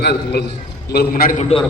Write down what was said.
அதுக்கு உங்களுக்கு முன்னாடி கொண்டு வர.